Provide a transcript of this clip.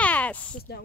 Yes.